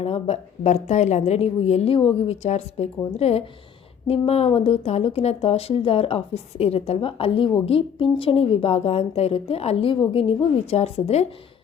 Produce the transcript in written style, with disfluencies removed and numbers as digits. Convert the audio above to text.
ಹಣ ಬರ್ತಾ ಇಲ್ಲ ಅಂದರೆ ನೀವು ಎಲ್ಲಿ ಹೋಗಿ ವಿಚಾರಿಸ್ಬೇಕು ಅಂದರೆ, ನಿಮ್ಮ ಒಂದು ತಾಲೂಕಿನ ತಹಶೀಲ್ದಾರ್ ಆಫೀಸ್ ಇರುತ್ತಲ್ವ, ಅಲ್ಲಿ ಹೋಗಿ ಪಿಂಚಣಿ ವಿಭಾಗ ಅಂತ ಇರುತ್ತೆ, ಅಲ್ಲಿ ಹೋಗಿ ನೀವು ವಿಚಾರಿಸಿದ್ರೆ.